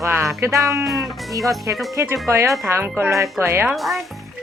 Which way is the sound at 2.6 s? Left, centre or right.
Right.